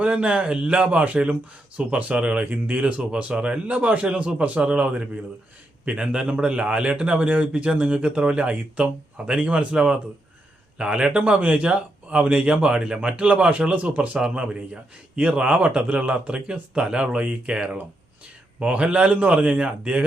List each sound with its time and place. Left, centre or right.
0.0 s a man's voice: right
3.7 s a man's voice: right
12.4 s a man's voice: right